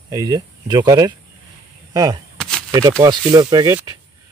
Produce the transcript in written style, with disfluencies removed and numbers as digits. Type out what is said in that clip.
এই যে জোকারের, হ্যাঁ, এটা 5 কিলোর প্যাকেট।